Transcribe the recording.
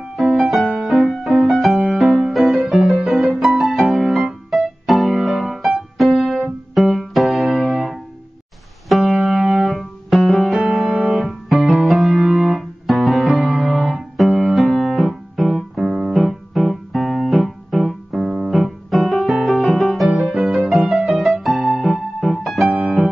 (no speech)